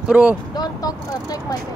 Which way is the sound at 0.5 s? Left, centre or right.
Left.